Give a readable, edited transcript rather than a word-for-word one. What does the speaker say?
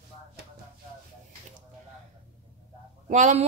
While I'm